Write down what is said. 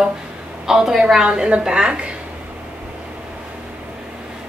All the way around in the back.